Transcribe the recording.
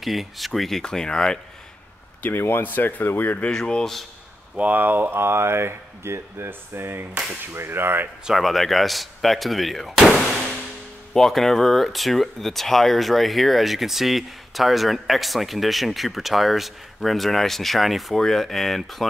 Squeaky clean, all right? Give me 1 sec for the weird visuals while I get this thing situated. All right, sorry about that, guys. Back to the video. Walking over to the tires right here. As you can see, tires are in excellent condition. Cooper tires, rims are nice and shiny for you, and plenty